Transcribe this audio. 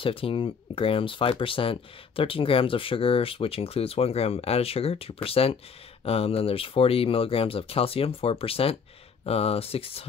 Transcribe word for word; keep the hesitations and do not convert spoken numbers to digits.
fifteen grams, five percent, thirteen grams of sugars, which includes one gram of added sugar, two percent. Um, then there's forty milligrams of calcium, four percent, uh, six.